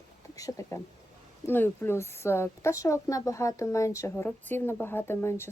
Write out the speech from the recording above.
Так що таке. Ну і плюс пташок набагато менше, горобців набагато менше.